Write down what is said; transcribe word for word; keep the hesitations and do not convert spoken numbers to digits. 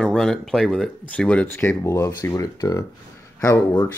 Run it and play with it, see what it's capable of, see what it, uh, how it works.